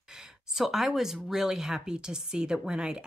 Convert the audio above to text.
So I was really happy to see that when I'd